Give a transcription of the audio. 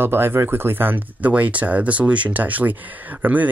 But I very quickly found the way to the solution to actually removing.